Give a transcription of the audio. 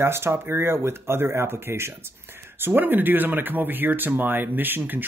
Desktop area with other applications. So what I'm going to do is I'm going to come over here to my Mission Control.